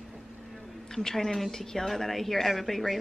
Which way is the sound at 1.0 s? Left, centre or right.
Centre.